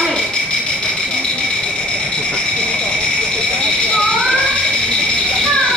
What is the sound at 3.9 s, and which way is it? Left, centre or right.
Children playing, centre.